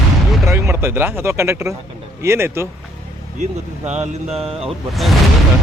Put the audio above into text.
ನೀವು ಡ್ರೈವಿಂಗ್ ಮಾಡ್ತಾ ಇದ್ರಾ ಅಥವಾ ಕಂಡಕ್ಟರ್? ಏನಾಯ್ತು? ಏನು ಗೊತ್ತಿಲ್ಲ, ನಾ ಅಲ್ಲಿಂದ ಅವ್ರು ಬರ್ತಾ ಇದ್ರು.